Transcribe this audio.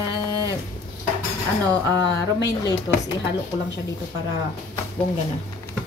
Romaine lettuce. Ihalo ko lang siya dito para bongga na.